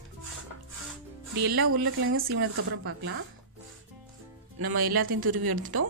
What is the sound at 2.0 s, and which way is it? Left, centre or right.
Speech, right.